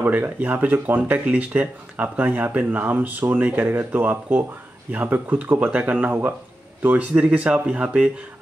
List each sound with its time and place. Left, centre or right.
0.0 s speech: right